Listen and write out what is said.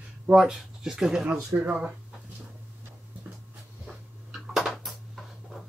Right, just go get another screwdriver.